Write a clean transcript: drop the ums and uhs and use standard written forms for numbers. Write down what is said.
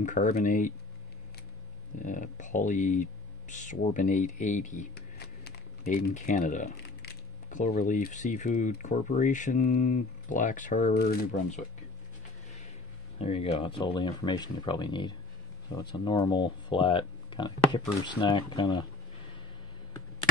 Carbonate, polysorbate 80, made in Canada. Cloverleaf Seafood Corporation, Blacks Harbor, New Brunswick. There you go. That's all the information you probably need. So it's a normal, flat, kind of kipper snack kind of.